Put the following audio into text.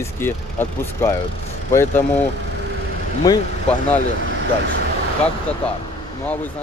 Отпускают. Поэтому мы погнали дальше. Как-то так. Ну а вы знаете.